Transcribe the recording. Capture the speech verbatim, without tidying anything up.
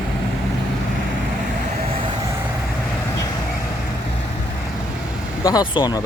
Daha sonra